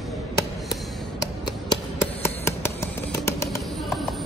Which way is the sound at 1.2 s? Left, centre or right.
Centre.